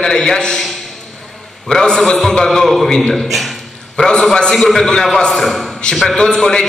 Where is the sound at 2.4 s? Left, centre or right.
Centre.